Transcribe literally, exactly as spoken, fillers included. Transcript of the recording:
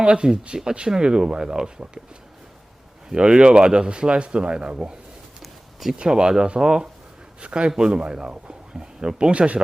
같이 찍어치는 게 더 많이 나올 수밖에 없어요. 열려 맞아서 슬라이스도 많이 나고, 찍혀 맞아서 스카이볼도 많이 나오고, 뽕샷이라.